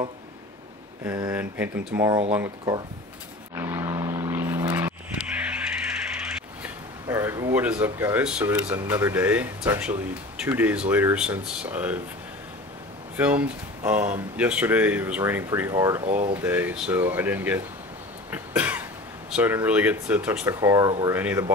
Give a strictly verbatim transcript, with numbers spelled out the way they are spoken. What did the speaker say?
And paint them tomorrow along with the car. Alright, what is up, guys? So it is another day. It's actually two days later since I've filmed. Um, yesterday it was raining pretty hard all day, so I didn't get so I didn't really get to touch the car or any of the